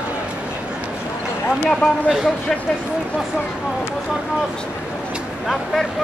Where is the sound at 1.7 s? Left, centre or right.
Centre.